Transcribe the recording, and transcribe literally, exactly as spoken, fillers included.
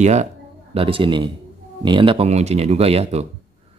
Dia dari sini. Ini ada penguncinya juga ya tuh.